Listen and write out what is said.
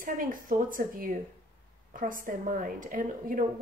Having thoughts of you cross their mind. And, you know,